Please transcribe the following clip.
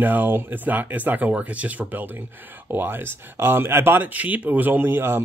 No, it's not gonna work. It's just for building wise. I bought it cheap. It was only